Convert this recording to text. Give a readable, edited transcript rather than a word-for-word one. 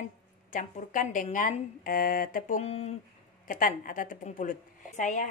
Campurkan dengan tepung ketan atau tepung pulut. Saya